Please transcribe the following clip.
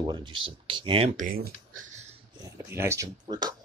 Want to do some camping. Yeah, it'd be nice to record.